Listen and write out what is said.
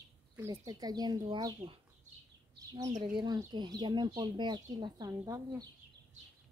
Que le esté cayendo agua. No, hombre, vieron que ya me empolvé aquí las sandalias.